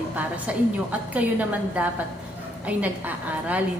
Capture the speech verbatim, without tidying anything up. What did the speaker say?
Para sa inyo at kayo naman dapat ay nag-aaral.